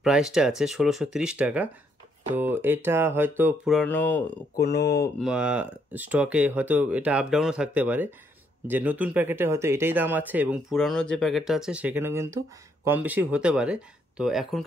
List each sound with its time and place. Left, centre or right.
0.0 s speech: centre
4.6 s speech: left
5.2 s speech: centre